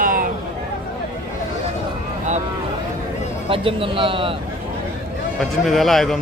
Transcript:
18. 18,500.